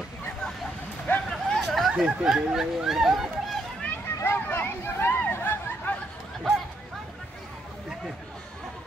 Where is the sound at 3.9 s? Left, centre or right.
Left.